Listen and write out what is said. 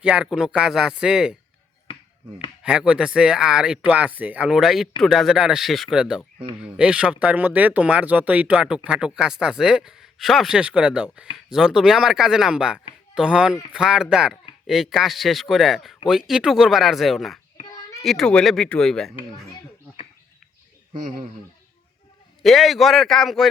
কি আর কোনো কাজ আছে? হ্যাঁ, কইতাছে আর একটু আছে। আর ওরা একটুটা যেটা আর শেষ করে দাও। এই সপ্তাহের মধ্যে তোমার যত ইটু আটুক ফাটুক কাজ আছে সব শেষ করে দাও। যখন তুমি আমার কাজে নামবা তখন ফার্দার এই কাজ শেষ করে ওই ইটু করবার আর যেও না, ইটু গেলে বিটু হইবে। এই ঘরের কাম।